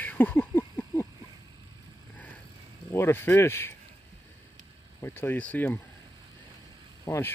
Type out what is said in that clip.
What a fish. Wait till you see him. Come on,